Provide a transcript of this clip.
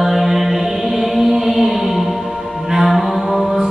नमो।